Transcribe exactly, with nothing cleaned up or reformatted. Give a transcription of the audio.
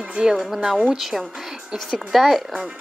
Делаем, мы научим, и всегда.